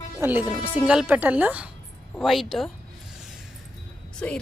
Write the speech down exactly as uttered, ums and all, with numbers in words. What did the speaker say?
ಅಲ್ಲಿದೆ ನೋಡಿ, single petal white. So ಈ.